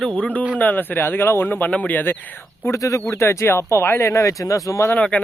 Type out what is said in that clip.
உருண்டு உருண்டாலும் சரி, அதுக்கெல்லாம் ஒன்றும் பண்ண முடியாது. கொடுத்தது கொடுத்தாச்சு. அப்போ வாயில என்ன வச்சிருந்தா சும்மா தானே உட்காந்து.